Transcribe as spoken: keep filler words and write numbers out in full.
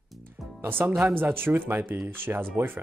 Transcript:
Now, sometimes that truth might be she has a boyfriend.